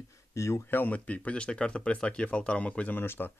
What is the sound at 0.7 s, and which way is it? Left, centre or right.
Speech, left.